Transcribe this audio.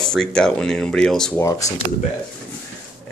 Freaked out when anybody else walks into the bathroom.